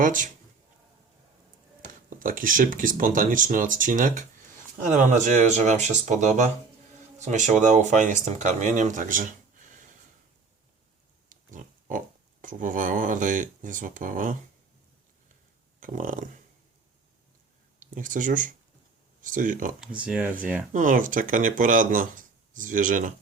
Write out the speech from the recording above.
To taki szybki, spontaniczny odcinek, ale mam nadzieję, że Wam się spodoba. W sumie się udało fajnie z tym karmieniem, także. No, o, próbowała, ale jej nie złapała. Come on. Nie chcesz już? Wstydzi. O. Zje, zje. No, taka nieporadna zwierzyna.